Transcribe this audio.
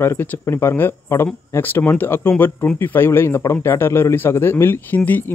இருக்கு, செக் பண்ணி பாருங்க. படம் next month October 25 இந்த படம் தியேட்டர்ல ரிலீஸ் ஆகுது. தமிழ், ஹிந்தி,